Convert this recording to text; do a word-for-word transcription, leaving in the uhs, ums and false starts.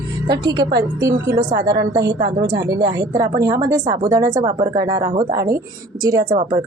तर ठीक आहे, पण तीन किलो साधारणतः हे तांदूळ झालेले आहेत. तर आपण ह्यामध्ये साबुदाण्याचा वापर करणार आहोत आणि जिऱ्याचा वापर.